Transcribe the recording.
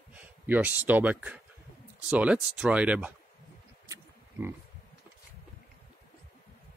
your stomach. So let's try them.